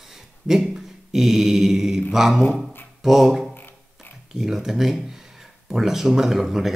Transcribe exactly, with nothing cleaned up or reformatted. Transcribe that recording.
Bien, y vamos por, aquí lo tenéis, por la suma de los no negativos.